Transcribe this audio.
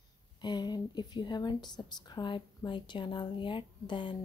And if you haven't subscribed my channel yet, then